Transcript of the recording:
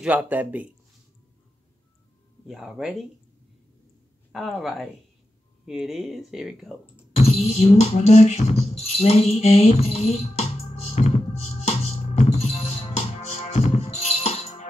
Drop that beat. Y'all ready? All right. Here it is. Here it go. EU Productions, Lady A.